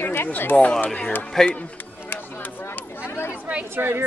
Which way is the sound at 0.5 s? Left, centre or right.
Left.